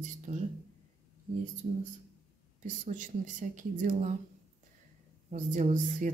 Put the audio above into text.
Здесь тоже есть у нас песочные всякие дела. Вот сделаю свет.